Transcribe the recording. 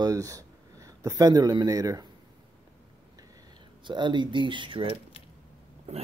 Was the fender eliminator. It's an LED strip.